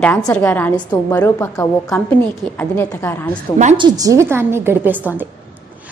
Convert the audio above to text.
డాన్సర్గా రాణిస్తూ మరోపక్క ఓ కంపెనీకి అధినేతగా రాణిస్తూ మంచి జీవితాన్ని గడిపేస్తోంది.